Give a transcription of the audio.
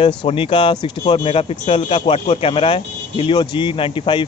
सोनी का 64 मेगापिक्सल का quad core camera है, हीलियो G95।